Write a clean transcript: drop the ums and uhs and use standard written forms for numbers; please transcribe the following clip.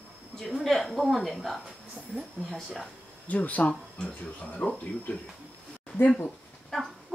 10で、ご本殿が三柱。 13。 13やろって言ってるよ。全部。あ。